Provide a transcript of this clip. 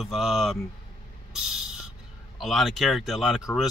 A lot of character, a lot of charisma.